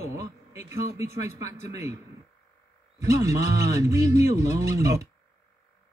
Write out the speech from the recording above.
It can't be traced back to me. Come on, leave me alone.